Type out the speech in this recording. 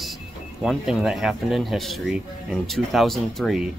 One thing that happened in history in 2003.